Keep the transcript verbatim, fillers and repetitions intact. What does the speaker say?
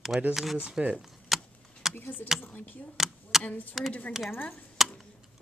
Why doesn't this fit? Because it doesn't like you. And it's for a different camera.